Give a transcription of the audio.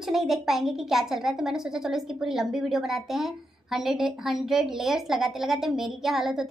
कुछ नहीं देख पाएंगे कि क्या चल रहा है। तो मैंने सोचा चलो इसकी पूरी लंबी वीडियो बनाते हैं। 100 लेयर्स लगाते लगाते मेरी क्या हालत होती।